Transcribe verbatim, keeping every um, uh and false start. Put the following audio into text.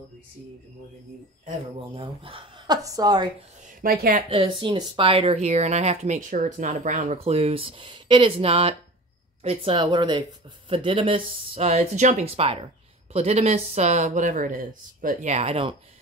Received more than you ever will know. Sorry. My cat uh, seen a spider here, and I have to make sure it's not a brown recluse. It is not. It's, uh, what are they? Phaedimus. Uh, it's a jumping spider. Platydemus, uh, whatever it is. But yeah, I don't.